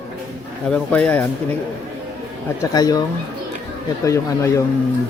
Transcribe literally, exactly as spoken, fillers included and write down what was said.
Sabi ko kaya yan, kinig- at saka yung ito yung ano yung.